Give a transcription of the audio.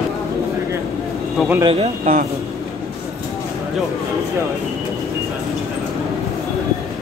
Token रह गया कहाँ? जो।